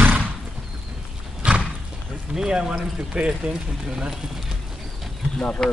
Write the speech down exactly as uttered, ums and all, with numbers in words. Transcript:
It's me I want him to pay attention to, not Not her.